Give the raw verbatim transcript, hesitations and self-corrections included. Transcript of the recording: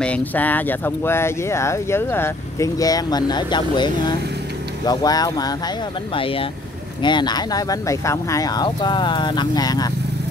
Miền xa và thôn quê với ở dưới Kiên Giang mình ở trong huyện Gò Quao mà thấy bánh mì, nghe nãy nói bánh mì không hai ổ có năm ngàn à.